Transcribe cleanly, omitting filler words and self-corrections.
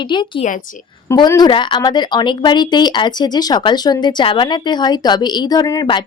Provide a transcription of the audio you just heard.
Idea কি আছে। বন্ধুরা, আমাদের অনেক বাড়িতেই আছে যে সকাল সন্ধ্যে চা বানাতে হয়, তবে এই ধরনের বাটি।